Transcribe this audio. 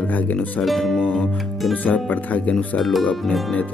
के अनुसार, धर्मों के अनुसार, प्रथा के अनुसार लोग अपने अपने।